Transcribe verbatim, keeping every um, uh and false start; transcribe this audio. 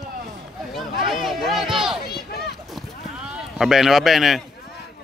Va bene, va bene.